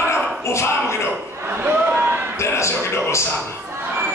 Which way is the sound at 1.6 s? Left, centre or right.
Right.